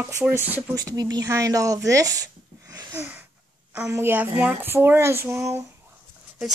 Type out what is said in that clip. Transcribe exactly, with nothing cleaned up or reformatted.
Mark four is supposed to be behind all of this. Um, we have Mark four as well.